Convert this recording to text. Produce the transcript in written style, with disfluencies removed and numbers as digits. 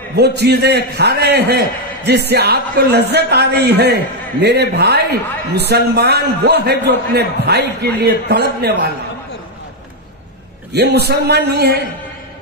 वो चीजें खा रहे हैं जिससे आपको लज्जत आ रही है। मेरे भाई, मुसलमान वो है जो अपने भाई के लिए तड़पने वाला, ये मुसलमान नहीं है।